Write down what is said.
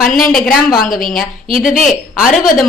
12 gram வாங்குவீங்க. இதுவே 60